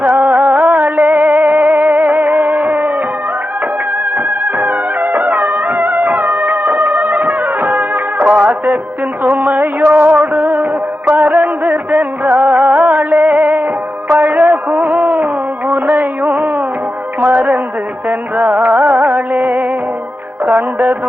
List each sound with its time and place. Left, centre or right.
0.0 s music: right
4.5 s music: right
8.2 s music: right
9.2 s music: right